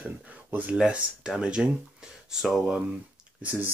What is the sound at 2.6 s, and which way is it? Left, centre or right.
Speech, right.